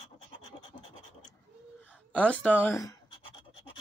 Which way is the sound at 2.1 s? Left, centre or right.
Centre.